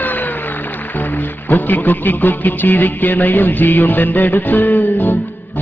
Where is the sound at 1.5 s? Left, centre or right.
Left.